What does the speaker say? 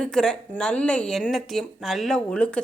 இருக்கிற நல்ல எண்ணத்தையும் நல்ல ஒழுக்கத்தையும்.